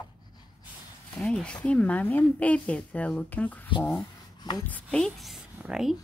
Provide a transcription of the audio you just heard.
Yeah, you see, mommy and baby, they're looking for good space, right?